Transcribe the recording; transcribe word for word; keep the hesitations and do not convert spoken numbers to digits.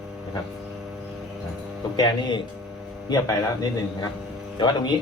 นะครับ ตรงแกนนี่ เงียบไปแล้วนิดนึงนะครับ แต่ว่าตรงนี้